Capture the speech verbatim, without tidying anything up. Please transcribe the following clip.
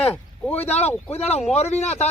કોઈ દાડો કોઈ દાડો મોરવી ના.